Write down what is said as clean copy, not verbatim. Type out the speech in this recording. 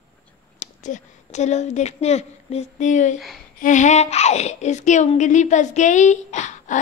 चलो देखते हैं, बेइज्जती हुई है, इसकी उंगली फंस गई।